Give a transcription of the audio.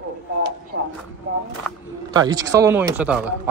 Так, ички салону боюнча дагы.